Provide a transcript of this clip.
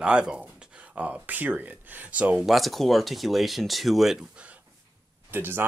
I've owned, period. So lots of cool articulation to it. The design.